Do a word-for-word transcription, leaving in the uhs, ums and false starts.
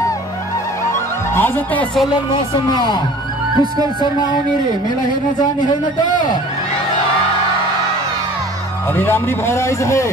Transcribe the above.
आज त सल्लाह मौसममा पुष्कर शर्मा आउने रे, मेला हेर्न जाने होइन त? अलि राम्री भएर आइज है।